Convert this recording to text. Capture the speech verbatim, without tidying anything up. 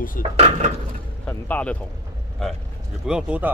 是很大的桶，哎，也不用多大。